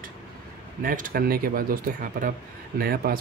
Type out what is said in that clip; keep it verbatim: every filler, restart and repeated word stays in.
Next करने के बाद दोस्तों यहाँ पर आप नया पासवर्ड।